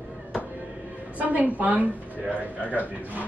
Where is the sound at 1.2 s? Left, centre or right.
Right.